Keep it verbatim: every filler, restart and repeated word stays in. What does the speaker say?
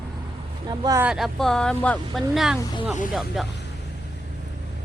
Nak buat apa, buat benang. Tengok budak-budak.